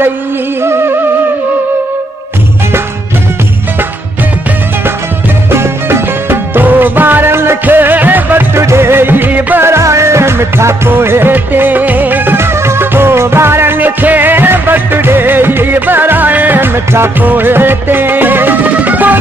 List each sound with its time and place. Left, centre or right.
0.6 s music: right
5.5 s music: right
9.7 s music: right